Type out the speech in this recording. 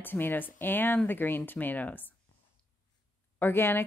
Tomatoes and the green tomatoes. Organic.